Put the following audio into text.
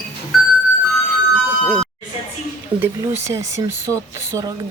Дивлюся, 740.